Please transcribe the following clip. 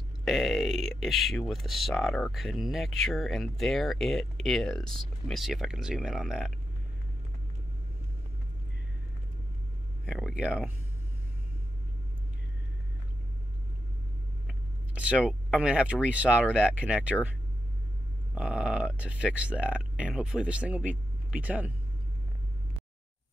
A issue with the solder connector, and there it is. Let me see if I can zoom in on that. There we go. So I'm going to have to resolder that connector to fix that, and hopefully this thing will be done.